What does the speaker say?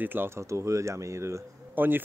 Itt látható hölgyeményről. Annyi.